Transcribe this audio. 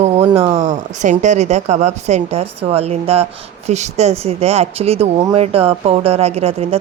Own centre ಇದೆ, ಕಬಾಬ್ centre. So ಅಲ್ಲಿಂದ fish ತರಿಸಿದೆ. ಆ್ಯಕ್ಚುಲಿ ಇದು home made powder ಆಗಿರೋದ್ರಿಂದ.